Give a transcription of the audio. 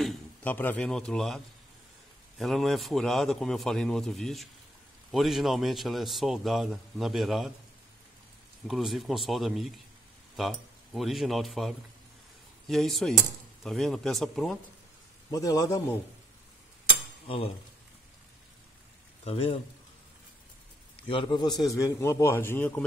Dá pra ver no outro lado. Ela não é furada, como eu falei no outro vídeo. Originalmente ela é soldada na beirada, inclusive com solda MIG, tá? Original de fábrica. E é isso aí, tá vendo? Peça pronta, modelada à mão. Olha lá. Tá vendo? E olha pra vocês verem uma bordinha como